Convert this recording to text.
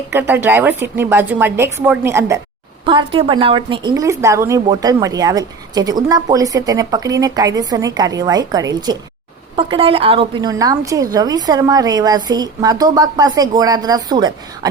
કરતા ડ્રાઈવર સીટની બાજુમાં ડેસ્કબોર્ડની અંદર ભારતીય બનાવટની ઇંગ્લિશ દારૂની બોટલ મળી આવેલ, જેથી ઉધના પોલીસે તેને પકડીને કાયદેસરની કાર્યવાહી કરેલ છે. પકડાયેલ આરોપીનું નામ છે રવિ શર્મા, રહેવાસી માધવબાગ પાસે ગોડાદરા, સુરત.